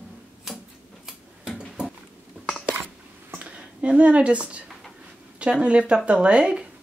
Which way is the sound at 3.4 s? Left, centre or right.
Right.